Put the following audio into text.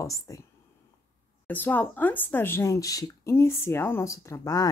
Gostem. Pessoal, antes da gente iniciar o nosso trabalho,